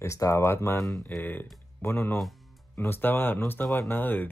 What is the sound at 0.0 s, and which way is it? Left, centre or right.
Speech, left.